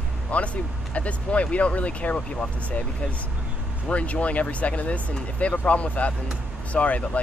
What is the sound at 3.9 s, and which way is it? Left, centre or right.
Speech, left.